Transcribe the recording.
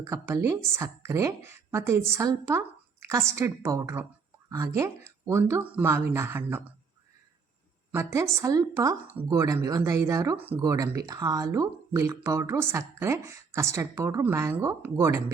ಕಪ್ಪಲ್ಲಿ ಸಕ್ಕರೆ ಮತ್ತು ಇದು ಸ್ವಲ್ಪ ಕಸ್ಟರ್ಡ್ ಪೌಡ್ರು, ಹಾಗೆ ಒಂದು ಮಾವಿನ ಹಣ್ಣು ಮತ್ತು ಸ್ವಲ್ಪ ಗೋಡಂಬಿ, ಒಂದು 5-6 ಗೋಡಂಬಿ, ಹಾಲು, ಮಿಲ್ಕ್ ಪೌಡ್ರು, ಸಕ್ಕರೆ, custard powder, mango, ಗೋಡಂಬಿ.